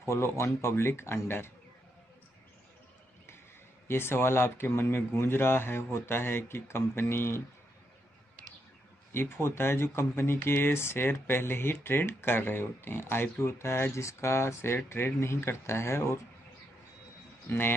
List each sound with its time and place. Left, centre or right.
0.0 s speech: left
3.8 s speech: left
9.1 s speech: left
17.5 s speech: left